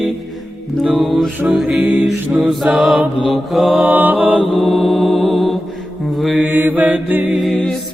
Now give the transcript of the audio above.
Душу грішну заблукалу виведи.